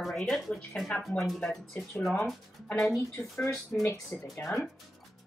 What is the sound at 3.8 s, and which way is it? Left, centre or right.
Speech, left.